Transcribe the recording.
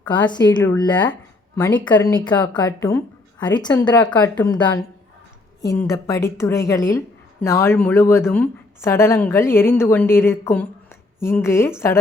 காசியில் உள்ள மணிகர்ணிகா காட்டும் ஹரிச்சந்திரா காட்டும் தான். இந்த படித்துறைகளில் நாள் முழுவதும் சடலங்கள் எரிந்து கொண்டிருக்கும். இங்கு.